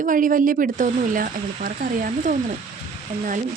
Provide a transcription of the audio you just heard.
വഴി വലിയ പിടുത്തമൊന്നുമില്ല, ഇവളുമാർക്ക് അറിയാമെന്ന് തോന്നുന്നു. എന്നാലും.